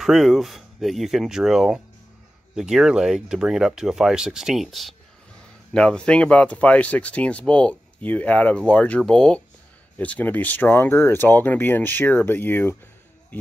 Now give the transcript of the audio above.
Prove that you can drill the gear leg to bring it up to a 5/16. Now the thing about the 5/16 bolt, you add a larger bolt, it's going to be stronger, it's all going to be in shear, but you